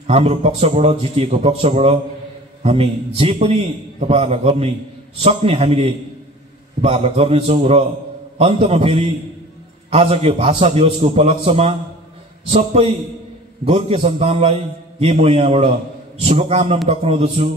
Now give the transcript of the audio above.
हाम्रो पक्षबाट, जीटीएको पक्षबाट हामी जे पनि तपाईहरुलाई गर्ने सक्ने हामीले तपाईहरुलाई गर्नेछौँ। र अन्तमा फेरि आजको यो भाषा दिवसको उपलक्ष्यमा सबै गोर्खे सन्तानलाई म यहाँबाट शुभकामना टक्राउँदछु।